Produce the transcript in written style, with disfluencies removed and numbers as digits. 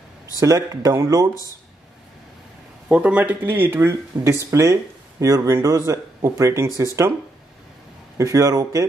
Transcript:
Select downloads. Automatically it will display your Windows operating system. If you are okay,